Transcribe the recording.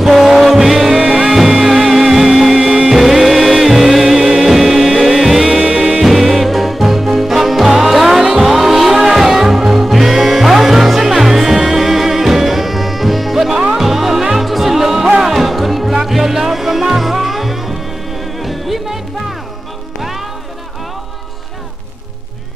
For me. Darling, here I am, over the mountain. But all the mountains in the world couldn't block your love from my heart. We made vows, vows that I always shall.